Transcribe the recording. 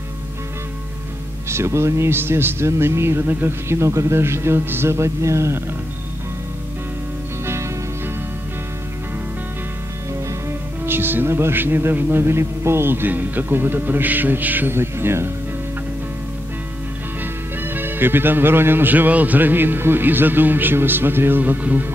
Все было неестественно мирно, как в кино, когда ждет западня. Часы на башне давно били полдень какого-то прошедшего дня. Капитан Воронин жевал травинку и задумчиво смотрел вокруг.